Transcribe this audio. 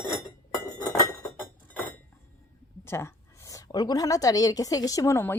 자, 얼굴 하나짜리 이렇게 3개 심어 놓으면.